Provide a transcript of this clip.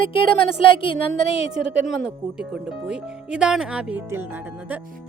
കേട് മനസ്സിലാക്കി നന്ദനയെ ചെറുക്കൻ വന്ന് കൂട്ടിക്കൊണ്ടുപോയി. ഇതാണ് ആ വീട്ടിൽ നടന്നത്.